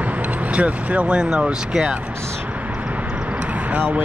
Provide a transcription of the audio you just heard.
to fill in those gaps. I'll wait.